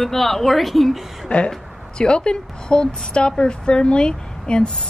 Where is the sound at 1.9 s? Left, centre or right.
Left.